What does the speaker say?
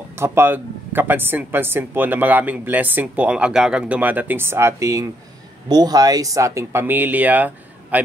Kapag kapansin-pansin po na maraming blessing po ang agarang dumadating sa ating buhay, sa ating pamilya, ay